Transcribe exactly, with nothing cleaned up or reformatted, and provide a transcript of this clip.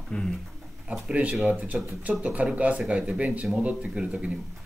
うん。アップ練習が終わって、ちょっとちょっと軽く汗かいてベンチ戻ってくるときに。